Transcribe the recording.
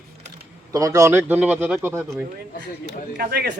তোমাকে অনেক ধন্যবাদ জানাই। কোথায় তুমি? কাজে গেছে।